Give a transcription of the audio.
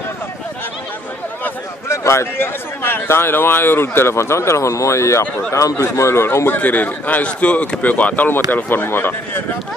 Waaye temps yi damaa yorul téléphone, sama téléphone mooy yàqu te en plus mooy loolu, aw ma crédit. Temps yi je suis occupé quoi, taluma téléphone moo tax.